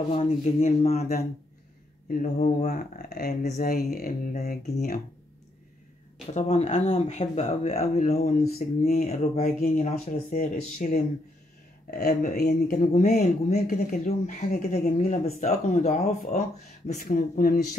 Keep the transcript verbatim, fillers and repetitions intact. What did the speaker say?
طبعا الجنيه المعدن اللي هو اللي زي الجنيه اهو. فطبعا أنا بحب قوي قوي اللي هو النص جنيه، الربع جنيه، العشرة صاغ، الشلم، يعني كانوا جمال جمال كده، كان لهم حاجة كده جميلة. بس آه كانوا ضعاف آه بس كانوا كنا بنشتري.